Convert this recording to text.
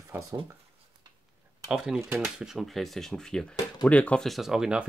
Fassung auf der Nintendo Switch und PlayStation 4. Oder ihr kauft euch das Original.